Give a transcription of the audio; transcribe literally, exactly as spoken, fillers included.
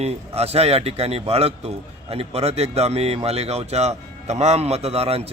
आशा या ठिकाणी बाळगतो आणि परत एकदा मी मालेगावच्या तमाम मतदारांचे.